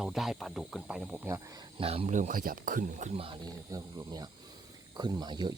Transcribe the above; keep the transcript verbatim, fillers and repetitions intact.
เราได้ปลาดุกกันไปนะผมเนี่ยน้ำเริ่มขยับขึ้นขึ้นมาเลยนะผมเนี่ย ขึ้นมาเยอะ